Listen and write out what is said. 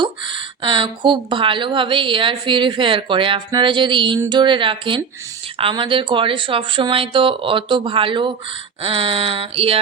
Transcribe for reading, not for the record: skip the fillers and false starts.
খুব ভালোভাবে air purifier করে। আপনারা যদি ইনডোরে রাখেন, আমাদের ঘরে সব সময় তো অত ভালো এয়ার।